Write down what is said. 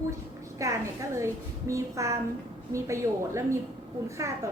ผู้พิการเนี่ยก็เลยมีความมีประโยชน์และมีคุณค่าต่อ